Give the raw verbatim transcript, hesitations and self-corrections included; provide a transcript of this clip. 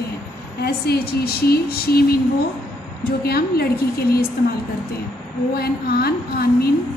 हैं। S H E she, she mean वो, जो कि हम लड़की के लिए इस्तेमाल करते हैं। O N on, on mean।